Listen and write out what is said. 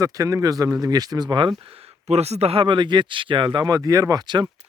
Kendim gözlemledim geçtiğimiz baharın. Burası daha böyle geç geldi ama diğer bahçem.